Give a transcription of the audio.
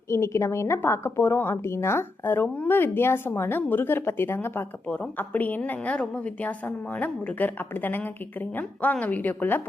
இன்றைக்கி நம்ம என்ன பார்க்க போகிறோம் அப்படின்னா, ரொம்ப வித்தியாசமான முருகர் பற்றி தாங்க பார்க்க போகிறோம். அப்படி என்னங்க ரொம்ப வித்தியாசமான முருகர் அப்படி தானேங்க கேட்குறீங்க? வாங்க வீடியோக்குள்ளே.